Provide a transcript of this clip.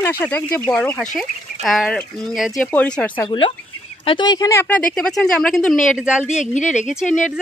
আসা যাক যে বড় হাঁসের আর যে পরিচর্যাগুলো। তো এখানে আপনারা দেখতে পাচ্ছেন যে আমরা কিন্তু নেট জাল দিয়ে ঘিরে রেখেছি। এই নেট